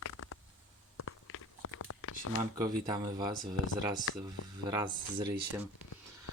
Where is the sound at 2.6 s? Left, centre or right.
Centre.